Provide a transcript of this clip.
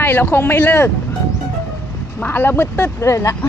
เราคงไม่เลิก มาแล้วมืดตึ๊ดเลยนะ